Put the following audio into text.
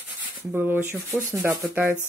Было очень вкусно, да, пытается.